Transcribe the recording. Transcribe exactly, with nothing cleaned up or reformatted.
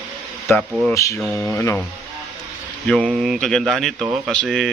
Tapos yung ano, yung kagandahan nito kasi.